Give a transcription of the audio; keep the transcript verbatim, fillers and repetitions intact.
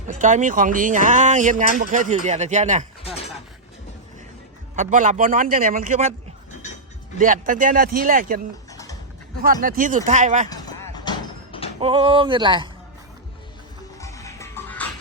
จอยมีของดีหยังเฮ็ดงานบ่เคยถือแดดแต่เที่ยน่ะ ผัดบ่หลับบ่นอนจังไดมันคือว่า แดดตั้งแต่นาทีแรกจน ฮอดนาทีสุดท้ายวะ โอ้เงินไหล